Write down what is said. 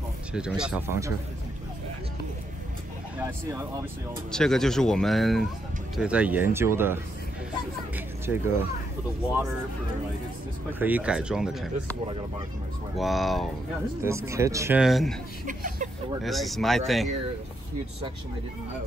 这种小房车，这个就是我们对在研究的这个可以改装的 camper。Wow, this kitchen, this is my thing. Huge section they didn't mow.